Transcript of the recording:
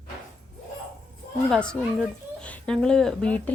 ഈ വസു എന്റെ അടുത്ത് ഞങ്ങൾ വീട്ടിൽ.